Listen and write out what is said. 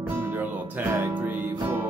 Do a little tag, 3, 4.